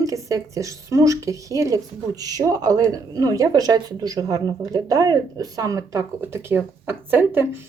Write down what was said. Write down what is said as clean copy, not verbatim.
Секції, смужки, хелікс, будь-що, але, ну, я вважаю, це дуже гарно виглядає. Саме так, такі акценти.